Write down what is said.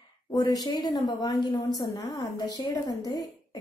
ஒரு ஷேடு நம்ம வாங்கினோம்னு சொன்னால் அந்த ஷேடை வந்து